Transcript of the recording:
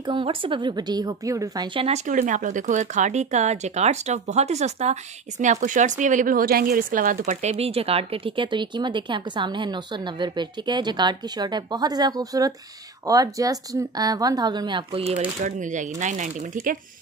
What's up everybody, hope you would fine. आज की video में आप लोग देखोगे खाड़ी का जैकार्ड स्टफ बहुत ही सस्ता। इसमें आपको शर्ट्स भी अवेलेबल हो जाएंगी और इसके अलावा दुपट्टे भी जैकार्ड के, ठीक है। तो ये कीमत देखें आपके सामने है 990 रुपये, ठीक है। जैकार्ड की शर्ट है बहुत ही ज़्यादा खूबसूरत और जस्ट 1000 में आपको ये वाली शर्ट मिल जाएगी 990 में, ठीक है।